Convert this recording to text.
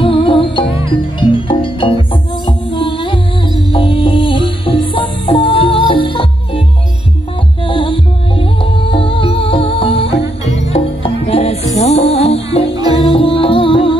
Sangga langit sampun. Kersa.